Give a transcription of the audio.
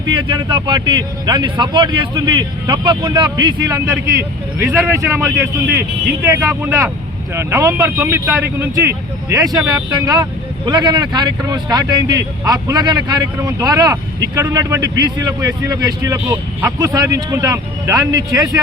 Bharatiya Janata party దాన్ని support చేస్తుంది. తప్పకుండా బీసీలందరికీ రిజర్వేషన్ అమలు చేస్తుంది. ఇంతేకాకుండా నవంబర్ 9 తారీఖు నుంచి దేశవ్యాప్తంగా కులగణన కార్యక్రమం స్టార్ట్ అయింది. ఆ కులగణన కార్యక్రమం ద్వారా ఇక్కడ ఉన్నటువంటి బీసీలకు, ఎస్సీలకు, ఎస్టీలకు హక్కు సాధించుకుంటాం. దాన్ని చేసే.